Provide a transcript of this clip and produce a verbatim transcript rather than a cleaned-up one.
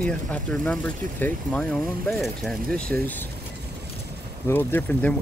I have to remember to take my own bags, and this is a little different than